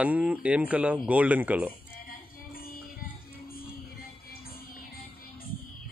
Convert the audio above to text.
ఏం colour? Golden colour.